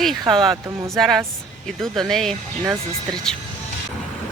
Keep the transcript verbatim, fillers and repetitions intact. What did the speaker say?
Виїхала, тому зараз іду до неї на зустріч.